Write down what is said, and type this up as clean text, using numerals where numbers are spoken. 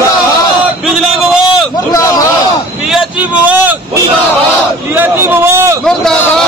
बिजली विभाग मुर्दाबाद, पीएचई विभाग मुर्दाबाद, पीएचई विभाग मुर्दाबाद।